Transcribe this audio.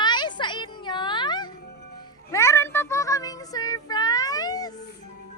Sa inyo? Meron pa po kaming surprise!